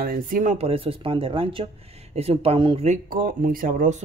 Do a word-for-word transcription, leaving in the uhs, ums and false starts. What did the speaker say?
De encima, por eso es pan de rancho. Es un pan muy rico, muy sabroso.